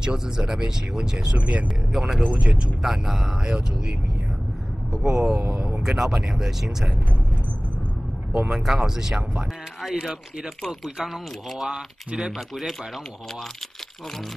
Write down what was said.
鸠之泽那边洗温泉，顺便用那个温泉煮蛋啊，还有煮玉米啊。不过我们跟老板娘的行程，我们刚好是相反。啊，伊就报规工拢有雨啊，这礼拜规礼拜拢有雨啊。我讲。